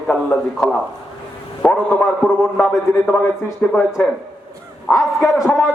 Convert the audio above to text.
কাল্লাযী খলাক, বড় তোমার প্রভুর নামে যিনি তোমাকে সৃষ্টি করেছেন। আজকের সমাজ।